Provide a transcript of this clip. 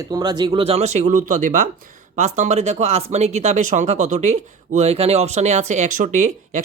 তোমরা যেগুলো জানো সেগুলো উত্তর দেবা। 5 নম্বরে দেখো, আসমানি কিতাবের সংখ্যা কতটি? এখানে অপশানে আছে 100টি।